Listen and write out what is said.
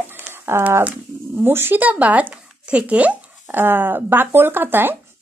মুর্শিদাবাদ থেকে বা কলকাতায়।